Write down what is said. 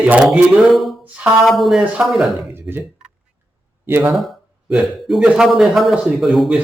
여기는 4분의 3이란 얘기지, 그지? 이해가나? 왜? 요게 4분의 3이었으니까 요게.